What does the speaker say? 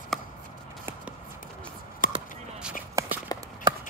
3-9.